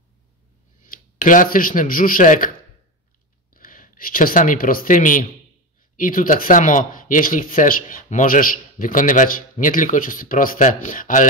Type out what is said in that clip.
Klasyczny brzuszek z ciosami prostymi. I tu tak samo, jeśli chcesz, możesz wykonywać nie tylko ciosy proste, ale